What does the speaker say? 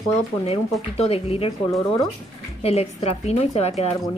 Puedo poner un poquito de glitter color oro, el extra fino, y se va a quedar bonito.